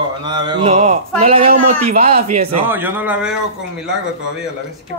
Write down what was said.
No la veo. No, no la veo motivada, fíjese. No, yo no la veo con milagro todavía. La vez que